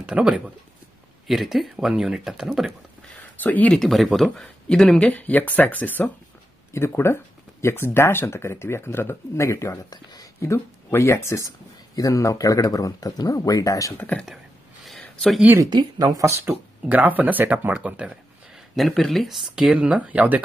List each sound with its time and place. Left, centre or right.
0.0 s speech: centre
1.2 s speech: centre
3.3 s speech: left
3.7 s speech: centre
5.1 s speech: left
6.7 s speech: left
13.9 s speech: centre
14.9 s a sound: centre
15.7 s speech: right
16.3 s speech: right
18.8 s speech: centre